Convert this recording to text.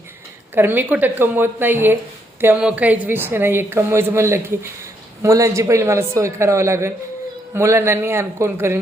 कारण मी कुठं कमवत नाही आहे, त्यामुळं काहीच विषय नाही आहे. कमवायचं म्हणलं की मुलांची पहिली मला सोय करावं लागेल. मुलांना निहान कोण करेल?